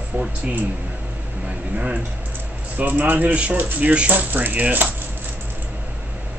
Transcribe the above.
14.99. Still have not hit your short print yet.